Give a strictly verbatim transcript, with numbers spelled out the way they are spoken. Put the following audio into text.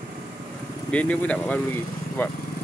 Banner pun tak buat baru lagi sebab.